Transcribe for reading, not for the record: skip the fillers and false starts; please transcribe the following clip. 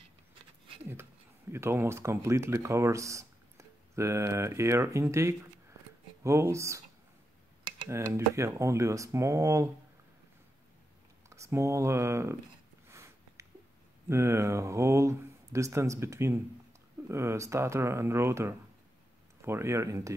It almost completely covers the air intake holes, and you have only a small hole distance between stator and rotor for air intake.